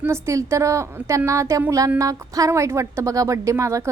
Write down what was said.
नसतील तर त्यांना, त्या मुलांना फार वाईट वाटतं बघा, बड्डे माझा.